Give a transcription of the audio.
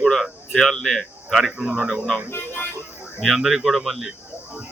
కూడా చేయాలనే కార్యక్రమంలోనే ఉన్నాము. మీ అందరికీ కూడా మళ్ళీ.